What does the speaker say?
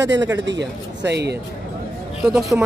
दिन कट दिया, सही है। तो दोस्तों।